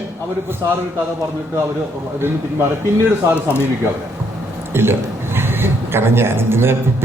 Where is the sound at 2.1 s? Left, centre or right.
Right.